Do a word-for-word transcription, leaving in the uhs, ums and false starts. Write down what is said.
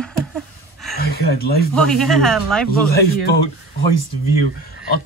My God, lifeboat Oh yeah, view. Lifeboat view. Lifeboat hoist view. I'll